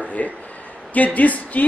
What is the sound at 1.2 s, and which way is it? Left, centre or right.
Speech, left.